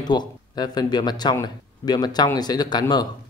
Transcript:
Thuộc. Đây, phần bìa mặt trong này, bìa mặt trong thì sẽ được cán mở.